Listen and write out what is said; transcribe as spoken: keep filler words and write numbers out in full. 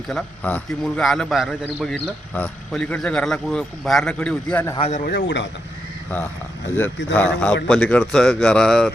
केला. हां. ती मुलगा आलं बाहेर, त्यांनी बघितलं, हां पलीकडच्या घराला को- बाहेरनं कडी होती आणि हा दरवाजा उघडा होता. हां हां म्हणजे हा ते दरवाजा हा उघडला. पलीकडचं घरा.